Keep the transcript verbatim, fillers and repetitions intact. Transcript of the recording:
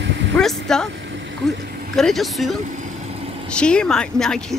Burası da Karacasu'nun şehir merkezi.